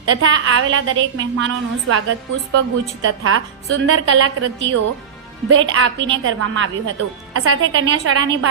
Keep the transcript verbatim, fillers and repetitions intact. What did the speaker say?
તથા આવેલા દરેક મહેમાનોનું સ્વાગત પુષ્પગુચ્છ તથા સુંદર કલાકૃતિઓ ભેટ આપીને કરવામાં આવ્યું હતું. આ સાથે કન્યા શાળાની.